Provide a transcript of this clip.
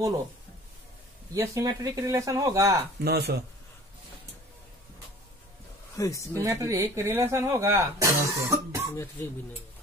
बोलो, ये symmetric relation होगा? No sir. Symmetric relation होगा? No sir. Symmetric भी नहीं।